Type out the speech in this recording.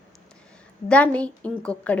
దాన్ని ఇంకొక్కడి.